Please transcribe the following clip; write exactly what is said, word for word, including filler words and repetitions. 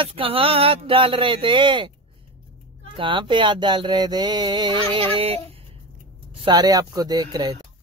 कहाँ हाथ डाल रहे थे? कहाँ पे हाथ डाल रहे थे? सारे आपको देख रहे थे।